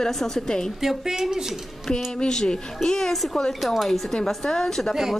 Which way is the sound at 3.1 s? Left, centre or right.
Centre.